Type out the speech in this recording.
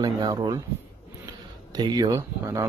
Qilingan rul. Tegi yo'q. Mana.